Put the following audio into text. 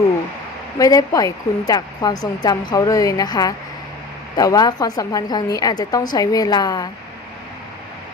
ไม่ได้ปล่อยคุณจากความทรงจำเขาเลยนะคะ แต่ว่าความสัมพันธ์ครั้งนี้อาจจะต้องใช้เวลา